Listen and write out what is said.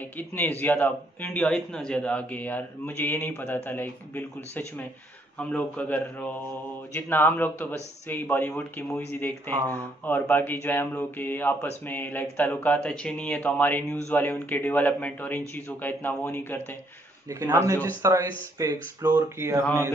इतने ज़्यादा इंडिया इतना ज़्यादा आगे यार, मुझे ये नहीं पता था। लाइक बिल्कुल सच में हम लोग अगर जितना हम लोग तो बस यही बॉलीवुड की मूवीज़ ही देखते हैं। और बाकी जो है हम लोग के आपस में लाइक ताल्लुकात अच्छे नहीं है, तो हमारे न्यूज़ वाले उनके डेवलपमेंट और इन चीज़ों का इतना वो नहीं करते। लेकिन हमने जिस तरह इस पे एक्सप्लोर किया।